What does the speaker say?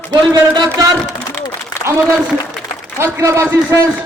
গরিবের ডাক্তার, আমাদের সাতক্ষীরাবাসী শেষ।